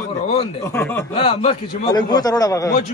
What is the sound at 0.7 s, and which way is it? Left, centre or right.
Speech, centre.